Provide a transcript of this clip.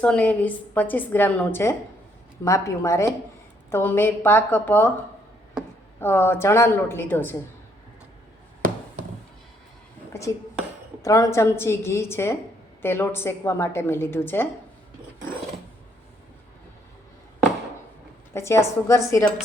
120-25 ગ્રામનું છે માપ્યું મારે. તો મેં 5 કપ ચણાનો લોટ લીધો છે. પછી 3 ચમચી ઘી છે, તે લોટ શેકવા માટે મેં લીધું છે. પછી આ સુગર સિરપ.